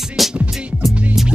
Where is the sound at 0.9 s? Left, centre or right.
Right.